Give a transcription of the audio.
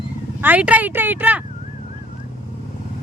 ఇట్రా ఇట్రా ఇట్రా.